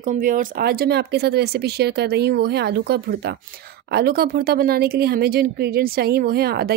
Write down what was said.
Viewers, आज जो मैं आपके साथ रेसिपी शेयर कर रही हूँ वो है आलू का भुर्ता। आलू का भुर्ता बनाने के लिए हमें जो इंग्रेडिएंट्स चाहिए वो है आधा।